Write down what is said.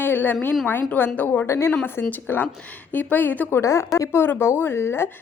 இல்லை. மீன் வாங்கிட்டு வந்த உடனே நம்ம செஞ்சுக்கலாம். இப்போ இது கூட இப்போ ஒரு பவுலில்.